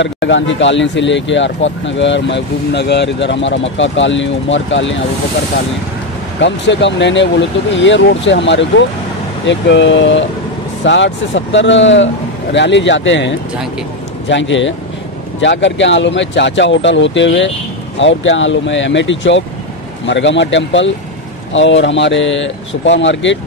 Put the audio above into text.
Gandhi colony से लेके अरफत नगर, महबूब नगर, इधर हमारा मक्का colony, Umar colony, Abu Bakr colony, कम से कम नहीं नहीं बोले तो भी ये रोड से हमारे को एक 60 से 70 रैली जाते हैं झांके जाकर क्या मालूम है चाचा होटल होते हुए और क्या मालूम है MAT चौक, मरगमा टेम्पल और हमारे सुपर मार्केट।